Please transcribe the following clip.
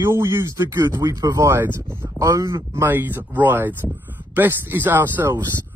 We all use the good we provide. Own made ride. Best is ourselves.